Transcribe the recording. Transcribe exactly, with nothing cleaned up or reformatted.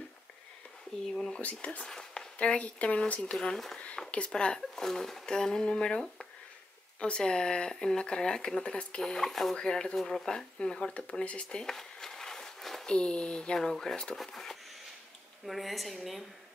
Y bueno, cositas. Traigo aquí también un cinturón que es para cuando te dan un número, o sea, en una carrera, que no tengas que agujerar tu ropa. Mejor te pones este y ya no agujeras tu ropa. Bueno, ya desayuné.